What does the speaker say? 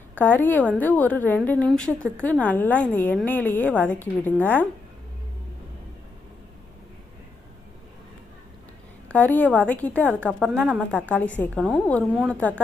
கறியை வந்து ஒரு 2 நிமிஷத்துக்கு நல்லா இந்த எண்ணெயிலேயே வதக்கி விடுங்க. கறியை வதக்கிட்டு அதுக்கப்புறம் தான் நம்ம தக்காளி சேர்க்கணும். ஒரு 3 தக்காளி.